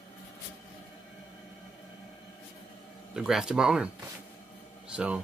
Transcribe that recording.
They're grafting my arm. So.